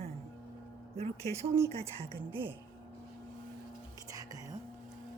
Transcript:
이렇게 송이가 작은데 이렇게 작아요.